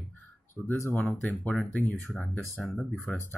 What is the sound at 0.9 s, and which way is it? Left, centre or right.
Speech, left.